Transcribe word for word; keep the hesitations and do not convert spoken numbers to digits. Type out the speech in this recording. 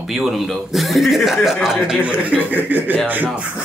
Be with them though. I don't be with them though. Yeah, no.